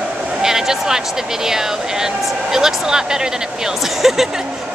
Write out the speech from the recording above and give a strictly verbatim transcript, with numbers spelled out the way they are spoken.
And I just watched the video and it looks a lot better than it feels.